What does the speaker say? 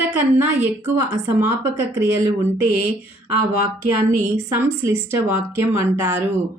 కన్నా ఎక్కువ అసమాపక క్రియలు ఉంటే ఆ వాక్యాన్ని సంశ్లిష్ట వాక్యం అంటారు.